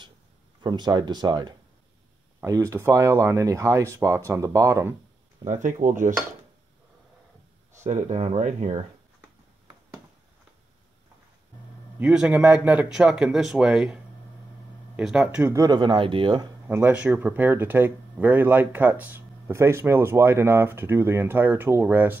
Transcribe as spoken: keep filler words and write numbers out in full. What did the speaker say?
From side to side. I used a file on any high spots on the bottom, and I think we'll just set it down right here. Using a magnetic chuck in this way is not too good of an idea unless you're prepared to take very light cuts. The face mill is wide enough to do the entire tool rest.